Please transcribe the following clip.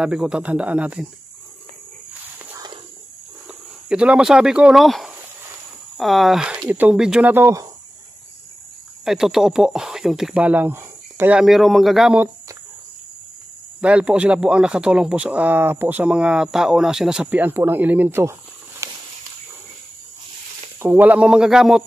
Sabi ko, tatandaan natin. Ito lang masabi ko, no? Itong video na to ay totoo po yung tikbalang. Kaya mayroong manggagamot dahil po sila po ang nakatulong po sa mga tao na sinasapian po ng elemento. Kung wala mang manggagamot,